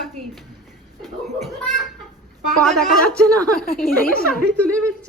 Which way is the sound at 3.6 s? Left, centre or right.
Left.